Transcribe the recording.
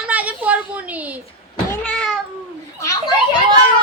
আমরা আজ পড়বো নি।